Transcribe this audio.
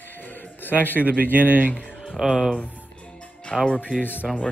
It's actually the beginning of our piece that I'm working.